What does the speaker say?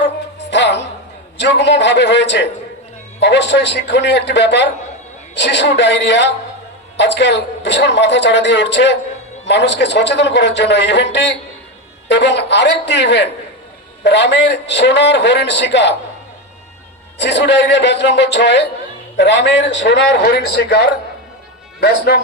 স্থান যুগ্মভাবে হয়েছে। অবশ্যই শিক্ষণীয় একটি ব্যাপার। শিশু ডায়রিয়া আজকাল ভীষণ মাথা চাড়া দিয়ে উঠছে, মানুষকে সচেতন করার জন্য এই ইভেন্টটি। এবং আরেকটি ইভেন্ট রামের সোনার হরিণ শিকার, শিশু diarrhoea batch number 6, রামের সোনার হরিণ শিকার ব্যাচ নম্বর।